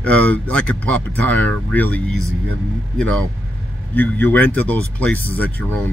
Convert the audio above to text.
I could pop a tire really easy, and you know, you enter those places at your own